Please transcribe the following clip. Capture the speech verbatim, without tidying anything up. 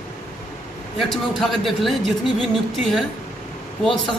Act में उठा के देख लें, जितनी भी नियुक्ति है वो।